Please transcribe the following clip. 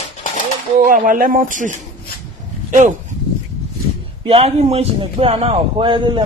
Oh, our lemon tree. Oh. Bia ghi mu eji ne egbe a na ọkhọ ẹre.